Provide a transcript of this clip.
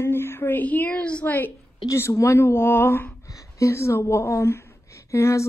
And right here is like just one wall. This is a wall, and it has